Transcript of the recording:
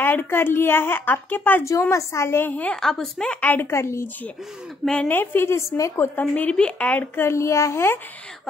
Add कर लिया है। आपके पास जो मसाले हैं आप उसमें ऐड कर लीजिए। मैंने फिर इसमें कोतमीर भी ऐड कर लिया है।